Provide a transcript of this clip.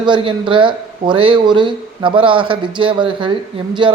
என்ற ஒரே ஒரு நபராக விஜய் அவர்கள் எம்ஜிஆர்.